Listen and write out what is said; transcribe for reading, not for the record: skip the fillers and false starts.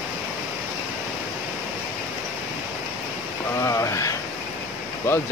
Bhal.